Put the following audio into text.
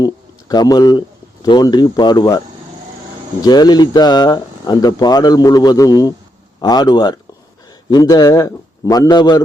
கமல் தோன்றி பாடுவார். ஜெயலலிதா அந்த பாடல் முழுவதும் ஆடுவார். இந்த மன்னவர்.